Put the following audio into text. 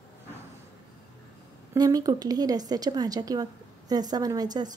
नेहमी कुठलीही रस्स्याच्या भाज्या किंवा रस्सा बनवायचा असेल.